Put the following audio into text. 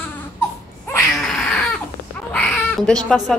Não deixe passar.